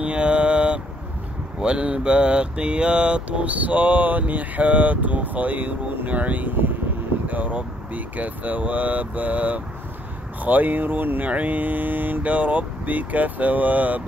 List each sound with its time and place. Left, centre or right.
0.0 s mantra: right
10.4 s speech: right
11.2 s speech: right
12.2 s speech: right